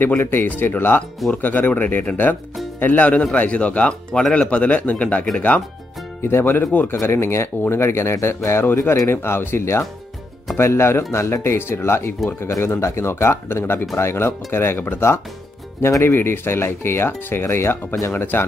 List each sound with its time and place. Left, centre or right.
0.2 s speech: left
6.2 s speech: left